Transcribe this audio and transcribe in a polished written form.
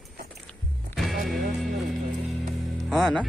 हाँ ना।